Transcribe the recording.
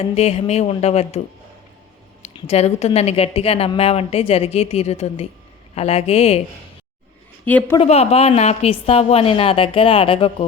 సందేహమే ఉండవద్దు. జరుగుతుందని గట్టిగా నమ్మావంటే జరిగే తీరుతుంది. అలాగే ఎప్పుడు బాబా నాకు ఇస్తావు అని నా దగ్గర అడగకు.